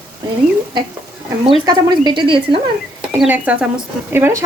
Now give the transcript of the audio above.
এই এক মরিচ, কাঁচামরিচ বেটে দিয়েছিলাম, আর এখানে 1 চা চামচ। এবারে।